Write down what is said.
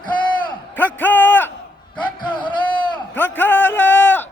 각하! 각하하라! 각하하라!